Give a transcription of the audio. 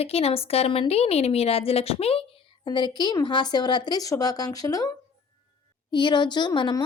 అందరికీ నమస్కారం అండి. నేను మీ రాజ్యలక్ష్మి. అందరికీ మహాశివరాత్రి శుభాకాంక్షలు. ఈరోజు మనము